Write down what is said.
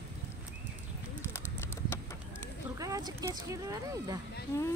Turgay azıcık geç gelivereydi.